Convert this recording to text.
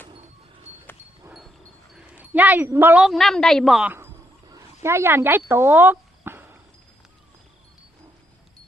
ยายบ่ลงน้ำได้บ่ ยายย่านยายตก